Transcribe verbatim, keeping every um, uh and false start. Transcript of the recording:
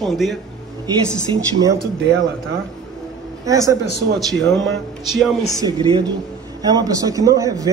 Esse sentimento dela, tá? Essa pessoa te ama, te ama em segredo, é uma pessoa que não revela.